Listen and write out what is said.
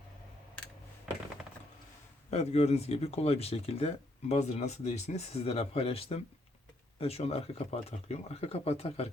Evet, gördüğünüz gibi kolay bir şekilde buzzer'ı nasıl değiştiğini sizlere paylaştım. Evet, şu anda arka kapağı takıyorum. Arka kapağı takarken